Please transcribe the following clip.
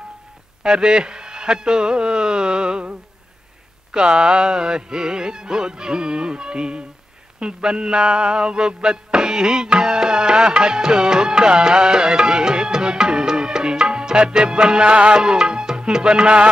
अरे हटो काहे को झूठी बनाव बतिया, हटो काहे को झूठी, अरे बनाओ बना।